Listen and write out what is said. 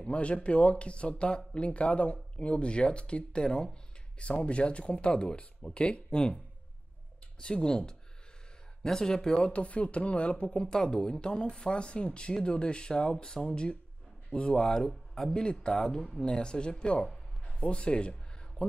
Uma GPO que só está linkada em objetos que são objetos de computadores, ok? Segundo, nessa GPO eu estou filtrando ela por computador, então não faz sentido eu deixar a opção de usuário habilitado nessa GPO. Ou seja, quando